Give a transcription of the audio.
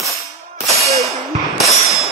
Baby.